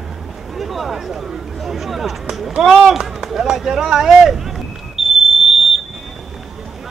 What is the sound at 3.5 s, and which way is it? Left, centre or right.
Speech, centre.